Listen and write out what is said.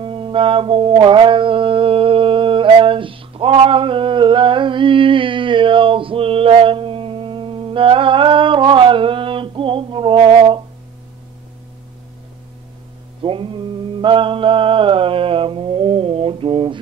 الأشقى الذي يصلى النار الكبرى ثم لا يموت.